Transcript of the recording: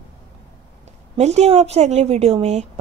मिलती हूँ आपसे अगले वीडियो में।